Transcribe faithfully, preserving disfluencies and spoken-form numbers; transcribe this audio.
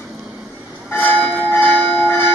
(no speech)